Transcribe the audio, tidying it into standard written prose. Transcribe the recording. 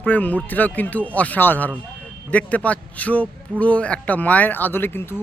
ঠাকুরের মূর্তিটাও কিন্তু অসাধারণ। দেখতে পাচ্ছ পুরো একটা মায়ের আদলে কিন্তু।